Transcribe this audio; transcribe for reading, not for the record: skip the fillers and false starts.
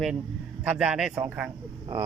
เป็นทำนาได้สองครั้ง